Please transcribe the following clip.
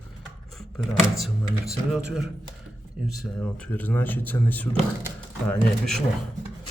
Впирається в мене в цей отвір і в цей отвір. Значить, це не сюди. А, ні, пішло.